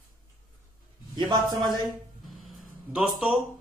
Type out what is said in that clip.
ये बात समझ आई दोस्तों।